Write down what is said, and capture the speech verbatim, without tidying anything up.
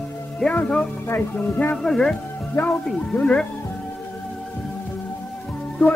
两手在胸前合十，小臂挺直。左。